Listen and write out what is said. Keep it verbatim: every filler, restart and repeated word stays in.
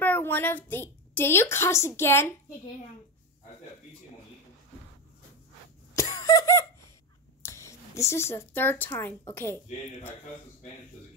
One of the... Did you cuss again? He didn't. I said pinche monito. This is the third time. Okay. Jaden, if I cuss in Spanish, does it